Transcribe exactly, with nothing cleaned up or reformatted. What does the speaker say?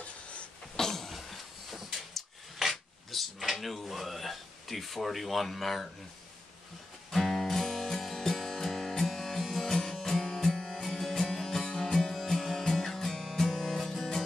This is my new uh, D forty-one Martin.